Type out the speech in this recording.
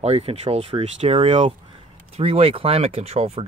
All your controls for your stereo, three-way climate control for